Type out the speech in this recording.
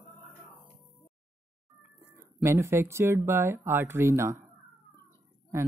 Manufactured by Artrina, and